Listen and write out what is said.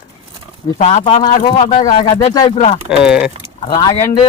మీ తాత నాకు పడ్డాయి కాక అదే టైప్ రా. రాగండి.